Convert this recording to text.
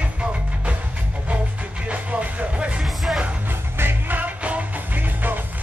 Funk. I want to get funked up. What you say? Make my funk people.